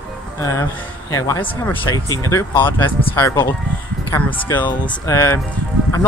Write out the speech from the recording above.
Yeah, why is the camera shaking? I do apologise for terrible camera skills. I'm not